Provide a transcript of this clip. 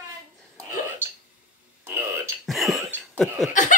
Nut. Nut. Nut. Nut.